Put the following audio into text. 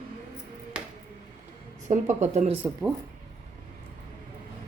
ಸ್ವಲ್ಪ ಕೊತ್ತಂಬರಿ ಸೊಪ್ಪು.